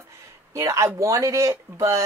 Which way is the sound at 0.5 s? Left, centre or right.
Right.